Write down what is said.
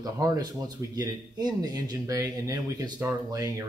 The harness once we get it in the engine bay, and then we can start laying.